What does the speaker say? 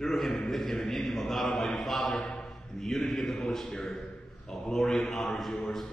Through him and with him and in him, O God, Almighty Father, in the unity of the Holy Spirit, all glory and honor is yours.